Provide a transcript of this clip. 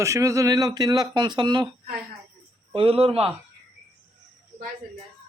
জসিমের জন্য নিলাম 3,55,000। হ্যাঁ। ওই হলো ওর মা।